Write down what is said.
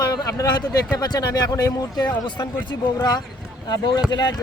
আপনারা হয়তো দেখতে পাচ্ছেন আমি এখন এই মুহূর্তে অবস্থান করছি বগুড়া জেলার।